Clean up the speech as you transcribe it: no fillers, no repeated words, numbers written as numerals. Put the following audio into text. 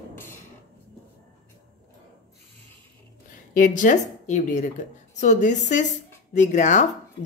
Edges இப்படி இருக்கு. So this is the graph.